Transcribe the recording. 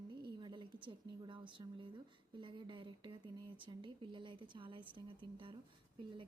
ఈ వడలకి చట్నీ కూడా అవసరం లేదు, ఇలాగే డైరెక్ట్గా తినేయచ్చండి. పిల్లలు అయితే చాలా ఇష్టంగా తింటారు. పిల్లలకి.